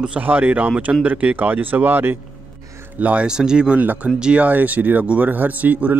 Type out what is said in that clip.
सहारे, रामचंद्र के काज सवारे। लाए संजीवन लखन जियाए, श्री रघुवर हरषि उर।